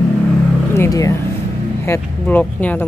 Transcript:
Ini dia head blocknya.